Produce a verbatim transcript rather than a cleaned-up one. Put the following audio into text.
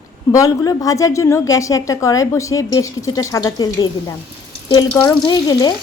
বলগুলো ভাজার জন্য গ্যাসে একটা কড়াই বসিয়ে বেশ কিছুটা সাদা তেল দিয়ে দিলাম। তেল গরম হয়ে গেলে।